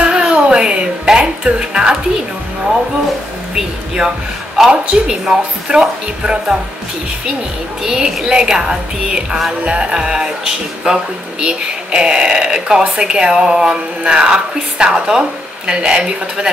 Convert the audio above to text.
Ciao e bentornati in un nuovo video. Oggi vi mostro i prodotti finiti legati al cibo, quindi cose che ho acquistato, vi ho fatto vedere.